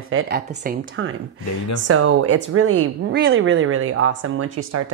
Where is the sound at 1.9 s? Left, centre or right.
Right.